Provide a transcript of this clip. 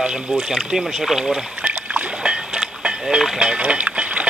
Dat is een boertje aan het timmeren zo te horen. Even kijken hoor.